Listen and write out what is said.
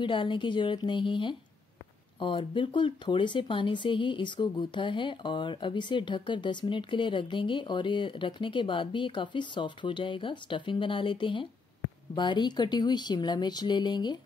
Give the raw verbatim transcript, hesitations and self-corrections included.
भी डालने की ज़रूरत नहीं है। और बिल्कुल थोड़े से पानी से ही इसको गूंथा है और अब इसे ढककर दस मिनट के लिए रख देंगे और ये रखने के बाद भी ये काफ़ी सॉफ्ट हो जाएगा। स्टफिंग बना लेते हैं। बारीक कटी हुई शिमला मिर्च ले लेंगे।